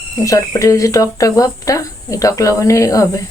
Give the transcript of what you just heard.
চটপটির যে টক টক ভাবটা, এই টক লবণে হবে।